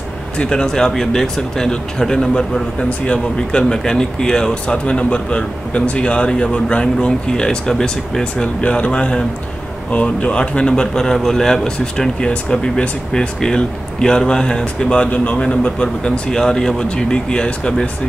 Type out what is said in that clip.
इसी तरह से आप ये देख सकते हैं, जो छठे नंबर पर वैकेंसी है वो व्हीकल मैकेनिक की है और सातवें नंबर पर वैकेंसी आ रही है वो ड्राइंग रूम की है, इसका बेसिक पे स्केल 11वां है। और जो आठवें नंबर पर है वो लैब असिस्टेंट की है, इसका भी बेसिक पे स्केल 11वां है। इसके बाद जो नौवें नंबर पर वैकेंसी आ रही है वो जीडी की है, इसका बेसिक।